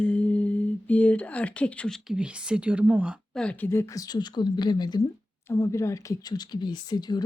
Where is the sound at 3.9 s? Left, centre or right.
Left.